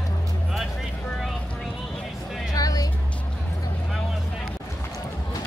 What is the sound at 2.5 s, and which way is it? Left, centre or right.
Music, left.